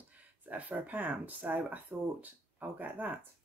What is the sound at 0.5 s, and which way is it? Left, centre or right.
Speech, right.